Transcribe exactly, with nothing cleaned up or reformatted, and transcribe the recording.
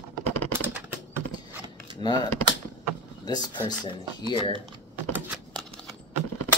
Not this person here.